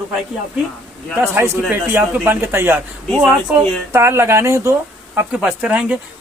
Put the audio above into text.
रुपए की आपकी 10 हाइस की पेटी आपके बन के तैयार। वो आपको तार लगाने हैं दो, आपके बचते रहेंगे।